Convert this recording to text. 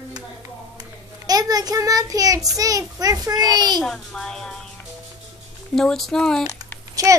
Eva, come up here. It's safe. We're free. No, it's not. True.